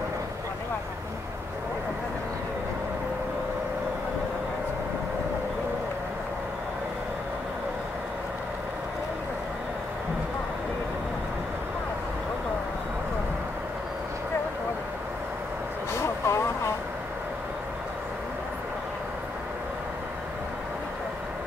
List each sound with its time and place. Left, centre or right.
15.9 s vehicle: left